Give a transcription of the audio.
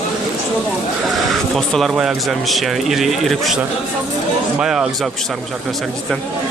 Postalar bayağı güzelmiş yani, iri iri kuşlar. Bayağı güzel kuşlarmış arkadaşlar cidden.